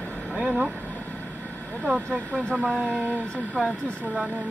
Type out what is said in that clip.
Ayun oh. Ito, checkpoint sa may St. Francis, wala na yung